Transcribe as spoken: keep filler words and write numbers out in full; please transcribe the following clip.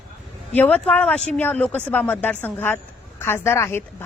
यवतमाळ वाशिम या लोकसभा मतदारसंघात खासदार आहेत.